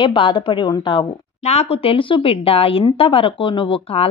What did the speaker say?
బాధపడి ఉంటావు. నాకు తెలుసు బిడ్డ, ఇంతవరకు నువ్వు